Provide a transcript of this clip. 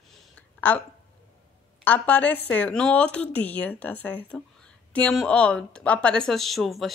Apareceu no outro dia, tá certo? Tinha, ó, apareceu chuva.